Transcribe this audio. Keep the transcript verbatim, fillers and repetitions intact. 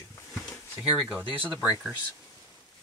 So here we go. These are the breakers.